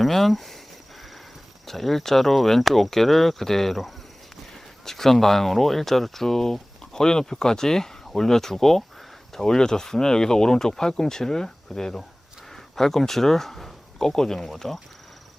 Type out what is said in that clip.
그러면 자, 일자로 왼쪽 어깨를 그대로 직선 방향으로 일자로 쭉 허리 높이까지 올려주고, 자, 올려줬으면 여기서 오른쪽 팔꿈치를 그대로 팔꿈치를 꺾어주는 거죠.